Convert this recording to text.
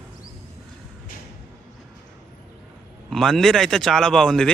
మందిర్ అయితే చాలా బాగుంది ఇది.